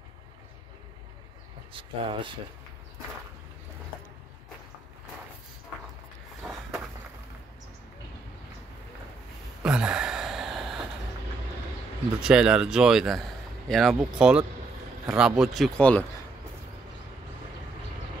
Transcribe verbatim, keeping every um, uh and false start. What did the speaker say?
Chiqqan g'ishti. Mana burchaklari joyida. Yana bu qolip рабочий qolip.